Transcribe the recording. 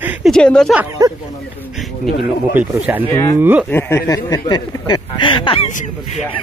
Izin to, Cak. Ini mobil perusahaan, Bu.